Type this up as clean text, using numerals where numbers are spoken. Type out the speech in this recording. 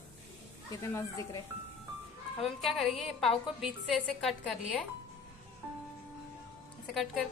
कितने मस्त दिख रहे हैं। अब हम क्या करेंगे, ये पाव को बीच से ऐसे कट कर लिए, ऐसे कट कर।